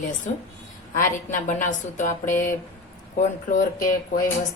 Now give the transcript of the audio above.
લેશું. આ રીતના બનાવશું તો આપણે કોર્નફ્લોર કે કોઈ વસ્તુ.